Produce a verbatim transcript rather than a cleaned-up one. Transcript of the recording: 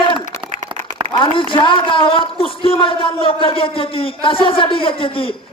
आणि ज्या गावात कुस्ती मैदान लोक घेते ती कशासाठी घेते ती?